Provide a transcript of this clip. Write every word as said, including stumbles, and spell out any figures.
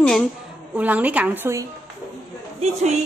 然有人咧共吹，你吹。